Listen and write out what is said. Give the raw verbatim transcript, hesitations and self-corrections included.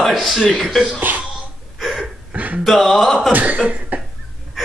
Ящик. Да.